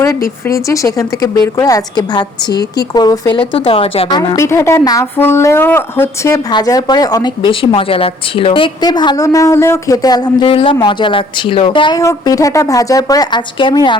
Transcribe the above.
করে ডিপ ফ্রিজে সেখান থেকে বের করে আজকে ভাজছি। কি করবো, ফেলে তো দেওয়া যাবে না। পিঠাটা না ফুললেও হচ্ছে ভাজার পরে অনেক বেশি মজা লাগছিল। দেখতে ভালো না হলেও খেতে আলহামদুলিল্লাহ মজা লাগছিল। যাই হোক, পিঠাটা ভাজার পরে আজকে আমি